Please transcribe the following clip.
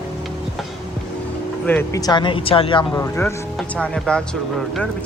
Evet, bir tane İtalyan burger, bir tane Beltur burger, bir